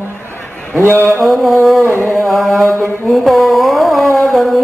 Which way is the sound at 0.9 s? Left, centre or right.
Left.